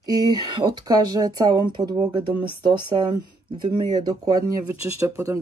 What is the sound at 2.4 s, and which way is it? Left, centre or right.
Speech, right.